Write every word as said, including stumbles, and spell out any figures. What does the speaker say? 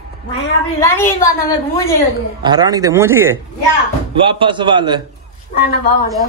मैं अपनी रानी बात में घूम जाइए। रानी ते मुंह जाइए या वापस वाल। ना ना बाबा।